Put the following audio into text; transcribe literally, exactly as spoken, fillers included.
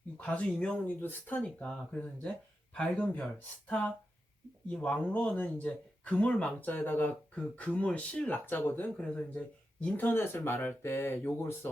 가수 임영웅이도 스타니까. 그래서 이제 밝은 별, 스타, 이 网络는 이제 그물 망자에다가 그 그물 실낙자거든. 그래서 이제 인터넷을 말할 때 요걸 써.